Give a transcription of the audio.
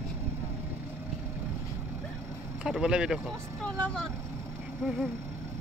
खारबोलायबाय दख'। खस्थ' लामा।